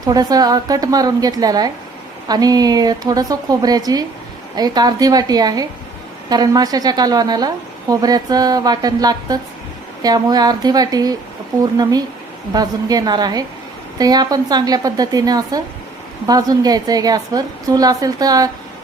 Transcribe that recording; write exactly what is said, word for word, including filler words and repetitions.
थोडंसं कट मारून घेतलेला आहे आणि थोडंसं खोबऱ्याची एक अर्धी वाटी आहे, कारण माशाच्या कालवणाला खोबऱ्याचं वाटण लागतंच, त्यामुळे अर्धी वाटी पूर्ण मी भाजून घेणार आहे. तर हे आपण चांगल्या पद्धतीने असं भाजून घ्यायचं आहे गॅसवर. चूल असेल तर.